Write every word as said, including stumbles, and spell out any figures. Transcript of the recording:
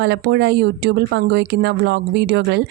പലപ്പോഴായി യൂട്യൂബിൽ പങ്കുവയ്ക്കുന്ന വ്ളോഗ് വീഡിയോകളിൽ.